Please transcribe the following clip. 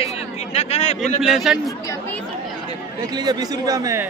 कितना का है? इन्फ्लेशन देख लीजिए 20 रुपया में।